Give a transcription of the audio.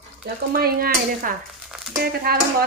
แล้วก็ไหม้ง่ายเลยค่ะ แค่กระทะร้อนๆ